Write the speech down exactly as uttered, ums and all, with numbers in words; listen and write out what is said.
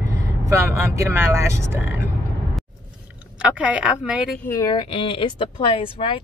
From um, getting my lashes done. Okay, I've made it here, and it's the place right